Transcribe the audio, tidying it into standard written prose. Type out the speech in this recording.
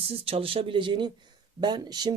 Çalışabileceğini ben şimdi.